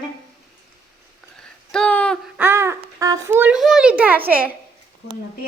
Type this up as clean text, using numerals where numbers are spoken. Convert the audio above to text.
તો આ ફૂલ શું લીધા છે? ફૂલનો.